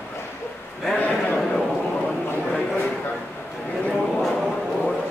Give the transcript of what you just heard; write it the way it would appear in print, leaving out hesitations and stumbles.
Mehmen me pwopwoud en pweida, Koht.